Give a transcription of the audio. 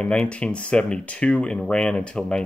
In 1972 and ran until